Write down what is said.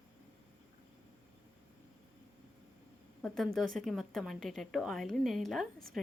మొత్తం దోశకి మొత్తం అంటేటట్టు ఆయిల్ని నేను ఇలా స్ప్రెడ్.